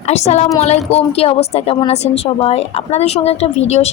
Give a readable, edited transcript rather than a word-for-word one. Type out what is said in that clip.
আসসালামু আলাইকুম, কি অবস্থা, কেমন আছেন সবাই? আপনাদের সঙ্গে একটা ভিডিও।